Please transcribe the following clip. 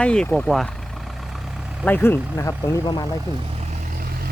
ร่กว่าๆไร่ครึ่งนะครับ ตรงนี้ประมาณไร่ครึ่ง